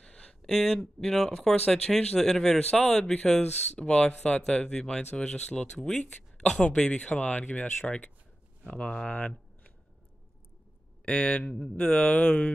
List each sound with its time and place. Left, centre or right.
0.0 s speech: centre
7.1 s speech: left
11.1 s speech: left